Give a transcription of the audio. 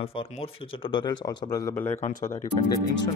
For more future tutorials. Also press the bell icon so that you can get instant